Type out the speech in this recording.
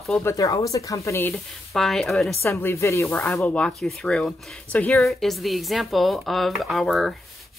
But they're always accompanied by an assembly video where I will walk you through. So here is the example of our